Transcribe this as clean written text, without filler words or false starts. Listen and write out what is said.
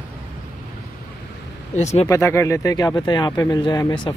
इसमें पता कर लेते हैं, क्या पता यहाँ पे मिल जाए हमें।